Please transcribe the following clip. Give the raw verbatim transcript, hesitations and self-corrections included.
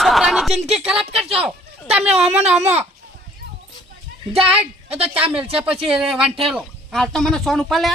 છોકરાની જિંદગી ખરાબ કરશો તમે. ઓમો ને ઓમો જાય એ તો ચા મેલશે પછી એ વાંઠેલો. હાલ તો મને સોન ઉપર લે.